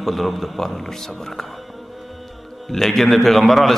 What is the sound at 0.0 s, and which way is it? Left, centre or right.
A man's voice, centre.